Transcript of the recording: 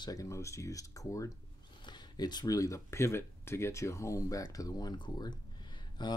Second most used chord. It's really the pivot to get you home back to the 1 chord.